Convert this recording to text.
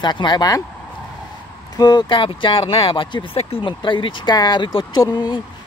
សាខ្មែរបានធ្វើការពិចារណាបាទជាពិសេសគឺមន្ត្រីរាជការឬក៏ជន។